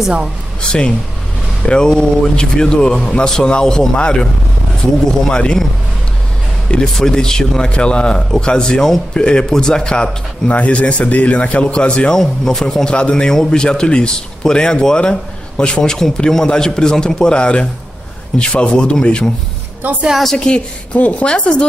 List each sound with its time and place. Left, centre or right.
0.6 s a man's voice: centre
5.3 s a man's voice: centre
7.0 s a man's voice: centre
8.8 s speech: centre
9.2 s a man's voice: centre
10.5 s a man's voice: left
12.2 s a man's voice: centre
20.3 s a man's voice: centre